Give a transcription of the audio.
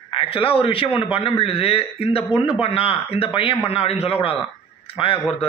ஆக்சுவலாக ஒரு விஷயம் ஒன்று பண்ண முடியுது, இந்த பொண்ணு பண்ணா இந்த பையன் பண்ணா அப்படின்னு சொல்லக்கூடாதான் மாயா பொறுத்த.